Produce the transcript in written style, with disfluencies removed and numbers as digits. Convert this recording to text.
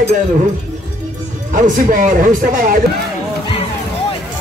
Chegando, viu? Vamos embora, vamos trabalhar.